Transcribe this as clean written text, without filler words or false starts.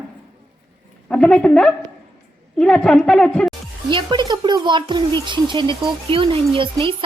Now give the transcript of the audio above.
అర్థమవుతుందా? ఇలా చంపలు వచ్చింది. ఎప్పటికప్పుడు వార్తలను వీక్షించేందుకు Q9 news ని.